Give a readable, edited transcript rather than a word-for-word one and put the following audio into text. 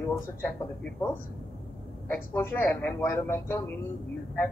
You also check for the pupils. Exposure and environmental, meaning you have